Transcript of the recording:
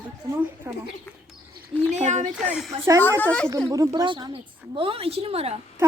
Bunu tamam. İğneyi Ahmet'e verdik. Sen niye taşıdın bunu, bırak. Ahmet. Babam 2 numara.